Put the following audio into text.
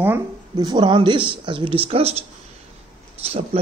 Before on this, as we discussed, supply.